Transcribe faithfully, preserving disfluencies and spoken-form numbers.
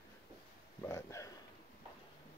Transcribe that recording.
But.